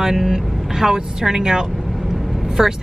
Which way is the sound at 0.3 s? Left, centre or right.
Centre.